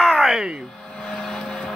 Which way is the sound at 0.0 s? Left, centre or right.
Centre.